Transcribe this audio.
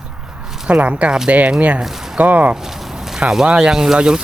ข้าวหลามกาบแดงเนี่ยก็ ถามว่าเรายังรู้